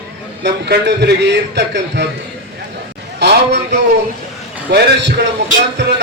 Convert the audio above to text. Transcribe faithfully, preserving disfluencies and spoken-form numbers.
ನಮ್ಮ ಕಣ್ಣೆದುರಿಗೆ ಇರ್ತಕ್ಕಂಥದ್ದು. ಆ ಒಂದು ವೈರಸ್ಗಳ ಮುಖಾಂತರ.